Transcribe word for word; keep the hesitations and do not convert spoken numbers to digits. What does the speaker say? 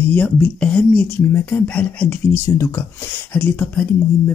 هي بالاهميه بما كان بحال بحال définition de cas. هاد l'étape هادي مهمة.